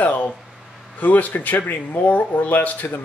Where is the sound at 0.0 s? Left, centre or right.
Left.